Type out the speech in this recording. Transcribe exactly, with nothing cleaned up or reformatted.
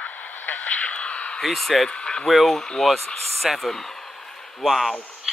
He said Will was seven. Wow.